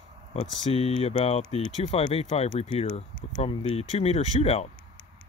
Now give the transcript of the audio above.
Let's see about the 2585 repeater from the 2 meter shootout.